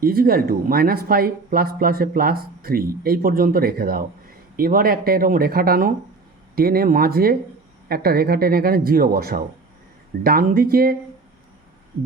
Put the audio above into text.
Is equal to -5 plus প্লাসে +3, এই পর্যন্ত রেখে দাও। এবারে একটা এরকম রেখা টানো, টেনে মাঝে একটা রেখা টেনে এখানে জিরো বসাও। ডান দিকে।